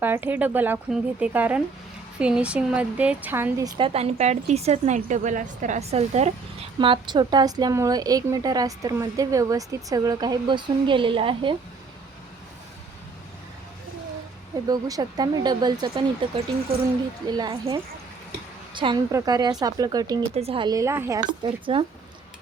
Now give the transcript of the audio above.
Part हे double आखून घेते, कारण फिनिशिंगमध्ये छान दिसतात आणि पॅड दिसत नाही डबल अस्तर असेल तर. माप छोटं असल्यामुळं 1 मीटर अस्तरमध्ये व्यवस्थित सगळं काही बसून गेलेलं आहे. हे बघू शकता, मी डबलचं पण इथं कटिंग करून घेतलेलं आहे. छान प्रकारे असं आपलं कटिंग इथं झालेलं आहे अस्तरचं.